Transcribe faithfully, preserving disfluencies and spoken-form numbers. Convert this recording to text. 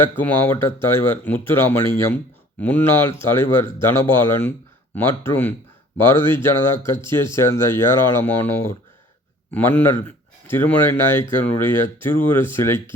கிழக்கு மாவட்ட தலைவர் முத்துராமலிங்கம், முன்னாள் தலைவர் தனபாலன் மற்றும் பாரதிய ஜனதா கட்சியைச் சேர்ந்த ஏராளமானோர் மன்னர் திருமலை நாயக்கனுடைய திருவுருவ சிலைக்கு.